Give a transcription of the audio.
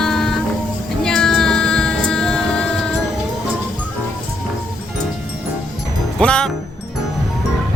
안녕. 고남.